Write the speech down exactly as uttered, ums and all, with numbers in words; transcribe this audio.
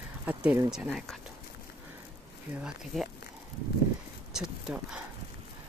合ってるんじゃないかというわけで、ちょっと。